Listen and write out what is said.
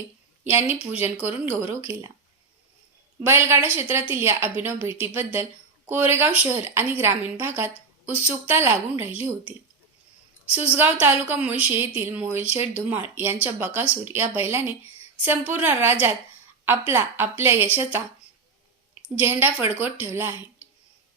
यांनी पूजन करून गौरव केला. बैलगाडा क्षेत्रातील या अभिनव भेटीबद्दल कोरेगाव शहर आणि ग्रामीण भागात उत्सुकता लागून राहिली होती. सुसगाव, तालुका मुळशी येथील मोहिलशेठ धुमाळ यांच्या बकासूर या बैलाने संपूर्ण राज्यात आपल्या यशाचा झेंडा फडकवत ठेवला आहे.